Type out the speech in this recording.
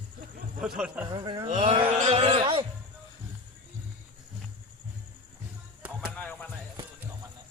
ออกมาหน่อย ออกมาหน่อย ออกมาหน่อย.